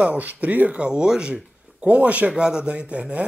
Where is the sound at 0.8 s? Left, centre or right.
Centre.